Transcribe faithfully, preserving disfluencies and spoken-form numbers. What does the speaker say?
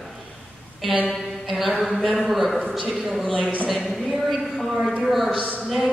And, and I remember a particular lady saying, "Mary Karr, there are snakes.